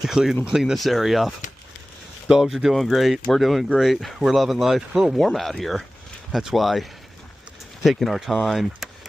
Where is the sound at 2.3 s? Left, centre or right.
Centre.